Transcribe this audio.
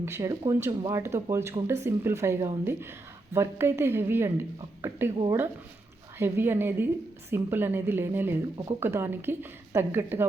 Shade కొంచెం వాటితో పోల్చుకుంటే సింప్లిఫైగా ఉంది. వర్క్ అయితే హెవీ అండి, ఒక్కటి కూడా హెవీ అనేది సింపుల్ అనేది లేనే లేదు. ఒక్కొక్క దానికి తగ్గట్టుగా.